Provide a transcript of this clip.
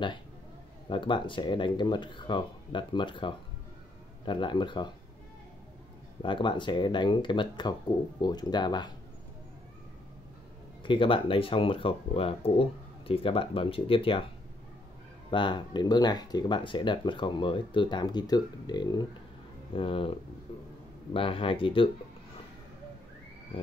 Đây. Và các bạn sẽ đánh cái mật khẩu, đặt mật khẩu, đặt lại mật khẩu. Và các bạn sẽ đánh cái mật khẩu cũ của chúng ta vào. Khi các bạn đánh xong mật khẩu cũ thì các bạn bấm chữ tiếp theo. Và đến bước này thì các bạn sẽ đặt mật khẩu mới từ 8 ký tự đến 32 ký tự.